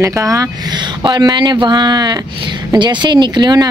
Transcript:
कहा। और मैंने वहाँ जैसे ही निकली हूँ ना।